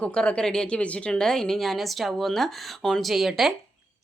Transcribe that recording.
കുക്കറൊക്കെ റെഡിയാക്കി വെച്ചിട്ടുണ്ട്. ഇനി ഞാൻ സ്റ്റൗ ഒന്ന് ഓൺ ചെയ്യട്ടെ.